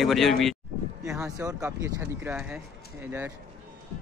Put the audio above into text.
एक बार जरूर। यहाँ से और काफ़ी अच्छा दिख रहा है इधर।